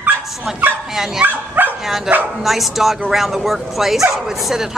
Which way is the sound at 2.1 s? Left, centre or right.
Centre.